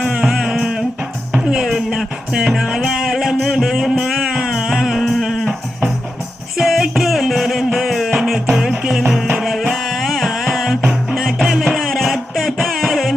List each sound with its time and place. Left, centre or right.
0.0 s a sound: centre
1.5 s music: centre
6.6 s music: centre